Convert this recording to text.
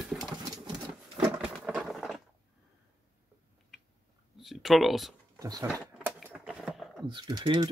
Sieht toll aus. Das hat uns gefehlt.